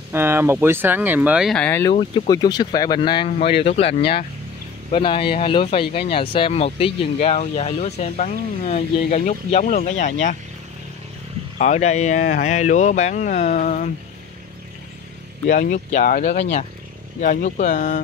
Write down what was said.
Một buổi sáng ngày mới, Hải Hai Lúa chúc cô chú sức khỏe bình an, mọi điều tốt lành nha. Bữa nay Hai Lúa phay cả nhà xem một tí vườn rau và Hai Lúa xem bán dây rau nhút giống luôn cả nhà nha. Ở đây Hải Hai Lúa bán rau nhút chợ đó cả nhà, rau nhút.